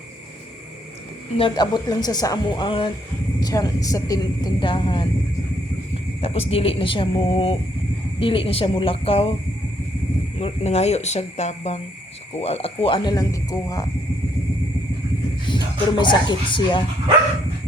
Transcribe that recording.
Nag-abot lang sa amuan sa tindahan. Tapos dili na siya mo lakaw. Nangayo siya tabang. So, ako ana lang gikuha. Pero may sakit siya.